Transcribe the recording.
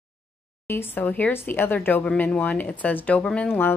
So here's the other Doberman one. It says Doberman